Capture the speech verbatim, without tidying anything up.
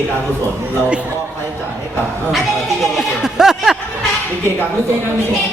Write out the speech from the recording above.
การกุศลเรามอบค่าใช้จ่ายให้กับเอ่อที่โดนระเบิด ลิเกการกุศล ลิเกการกุศล